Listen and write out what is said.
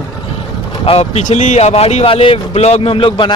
पिछली अबाड़ी वाले ब्लॉग में हम लोग बना।